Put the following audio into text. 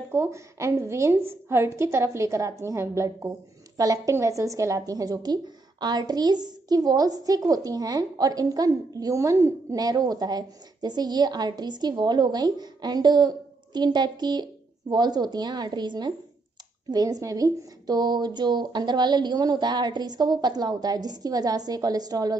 को, and veins heart की तरफ लेकर आती हैं ब्लड को, कलेक्टिंग वेसल्स कहलाती हैं जो कि। आर्टरीज की वॉल्स थिक होती हैं और इनका ल्यूमन नैरो होता है। जैसे ये आर्टरीज की वॉल हो गई एंड तीन टाइप की वॉल्स होती हैं आर्टरीज में, वेन्स में भी। तो जो अंदर वाला ल्यूमन होता है आर्टरीज का वो पतला होता है, जिसकी वजह से कोलेस्ट्रॉल।